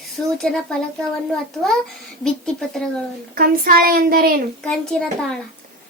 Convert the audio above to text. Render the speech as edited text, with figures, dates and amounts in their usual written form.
ಸೂಚನಾ ಫಲಕವನ್ನು ಅಥವಾ ಭಿತ್ತಿಪತ್ರಗಳನ್ನು. ಕಂಸಾಳೆ ಎಂದರೇನು? ಕಂಚಿನ ತಾಳ.